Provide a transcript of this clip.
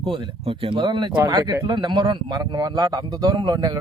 ఎక్కువ వదిలే. ఓకే. వదలని మార్కెట్ లో నెంబర్ 1 మనకు వన్ లాట్ అంత దూరంలో ఉన్నా.